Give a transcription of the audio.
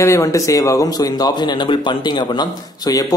வந்துட்டு சேவ் ஆகும். ஸோ இந்த ஆப்ஷன் எனபிள் பண்ணிட்டீங்க அப்படின்னா ஸோ எப்போ